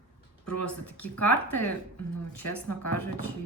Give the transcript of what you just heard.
Просто такі карти, ну, чесно кажучи.